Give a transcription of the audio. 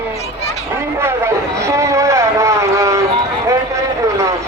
ဒီဘက်ကရှင်းရိုးရမှာကိုထိန်းသိမ်းစေလို။